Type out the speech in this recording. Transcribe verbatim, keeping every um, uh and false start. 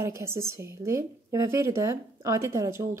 Hərəkətsiz feildir və very də adi dərəcə olduğu.